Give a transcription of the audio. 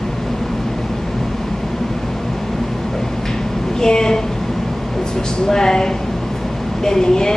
Again, and switch the leg, bending in.